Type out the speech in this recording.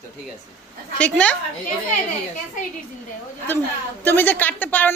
ঠিক আছে। ঠিক না? তুমি যে কাটতে পারো।